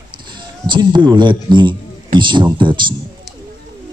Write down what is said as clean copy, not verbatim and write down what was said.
Dzień był letni i świąteczny.